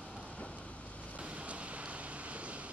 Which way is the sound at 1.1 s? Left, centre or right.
Right.